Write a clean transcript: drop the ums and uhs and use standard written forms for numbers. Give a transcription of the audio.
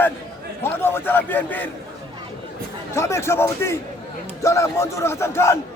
বাঘা উপজেলা বিএনপির সাবেক সভাপতি জনাব মঞ্জুর হাসান খান।